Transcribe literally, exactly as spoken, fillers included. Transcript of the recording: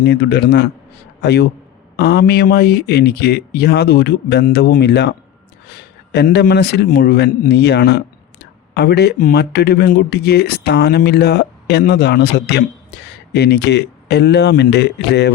തുടർന്ന് അയ്യോ, ആമിയുമായി എനിക്ക് യാതൊരു ബന്ധവുമില്ല. എന്റെ മനസ്സിൽ മുഴുവൻ നീയാണ്. അവിടെ മറ്റൊരു പെൺകുട്ടിക്ക് സ്ഥാനമില്ല എന്നതാണ് സത്യം. എനിക്ക് എല്ലാം എന്റെ രേവ.